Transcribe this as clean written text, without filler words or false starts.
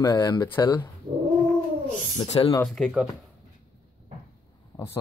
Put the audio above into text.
Med metal. Metalnozzle kan ikke godt. Og så.